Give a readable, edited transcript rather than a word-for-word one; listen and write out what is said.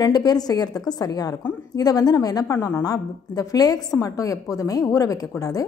2 பேர் செய்யறதுக்கு சரியாக இருக்கும். இதை வந்து நம்ம என்ன பண்ணணும்னா, இந்த ஃப்ளேக்ஸ் மட்டும் எப்போதுமே ஊற வைக்கக்கூடாது.